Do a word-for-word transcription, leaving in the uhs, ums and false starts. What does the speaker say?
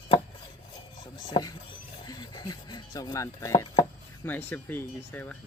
สองแสน สองล้านแปดไม่สปีอยู่ใช่ปะ.